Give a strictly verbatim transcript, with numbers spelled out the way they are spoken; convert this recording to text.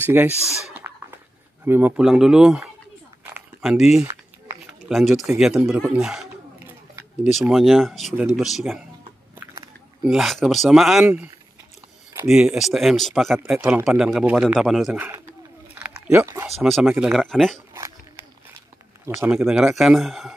Guys, kami mau pulang dulu, mandi, lanjut kegiatan berikutnya. Jadi semuanya sudah dibersihkan. Inilah kebersamaan di S T M Sepakat Aek Tolang Pandan Kabupaten Tapanuli Tengah. Yuk, sama-sama kita gerakkan ya. Sama-sama kita gerakkan.